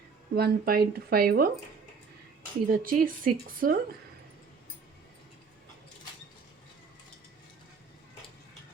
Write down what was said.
1.5, ఇది వచ్చి 6.